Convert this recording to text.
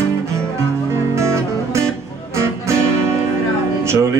Čoli.